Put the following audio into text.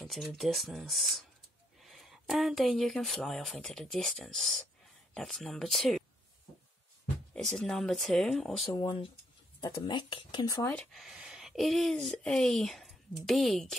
Into the distance. And then you can fly off into the distance. That's number 2. This is number 2, also one that the mech can fight. It is a big